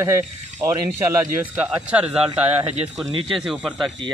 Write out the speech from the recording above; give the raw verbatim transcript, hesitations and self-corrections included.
है और इंशाल्लाह जो इसका अच्छा रिज़ल्ट आया है, जिसको नीचे से ऊपर तक किया।